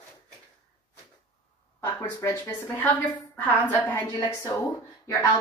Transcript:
Backwards bridge, basically. Have your hands out behind you like so. Your